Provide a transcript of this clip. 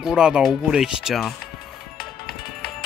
억울하다, 억울해 진짜.